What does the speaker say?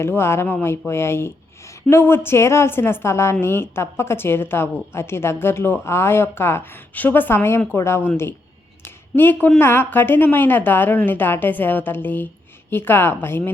ఆరంభమైపోయాయి. నువ్వు చేరాల్సిన స్థలాన్ని తప్పక చేరుతావు. అతి దగ్గరలో ఆ యొక్క శుభ సమయం కూడా ఉంది. నీకున్న కఠినమైన దారుల్ని దాటేసావు తల్లి. ఇక భయం.